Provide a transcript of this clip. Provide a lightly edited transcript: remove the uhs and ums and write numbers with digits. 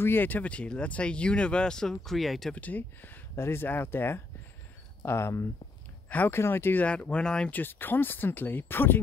Creativity, let's say universal creativity that is out there. How can I do that when I'm just constantly putting